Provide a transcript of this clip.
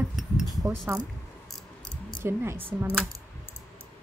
Phối sóng chính hãng Shimano.